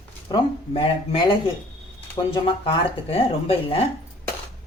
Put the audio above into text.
அப்புறம் மிளகு கொஞ்சமாக காரத்துக்கு, ரொம்ப இல்லை.